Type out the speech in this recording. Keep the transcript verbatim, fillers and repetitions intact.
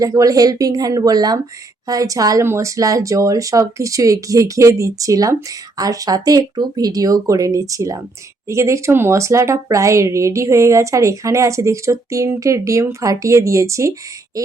যাকে বলে helping hand বললাম, হয় ঝাল মশলা জল সব কিছু এগিয়ে এগিয়ে দিচ্ছিলাম, আর সাথে একটু ভিডিও করে নিচ্ছিলাম। এদিকে দেখছো মশলাটা প্রায় রেডি হয়ে গেছে। আর এখানে আছে দেখছো তিনটে ডিম ফাটিয়ে দিয়েছি। এই।